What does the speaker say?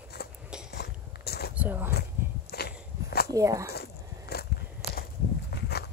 So, yeah.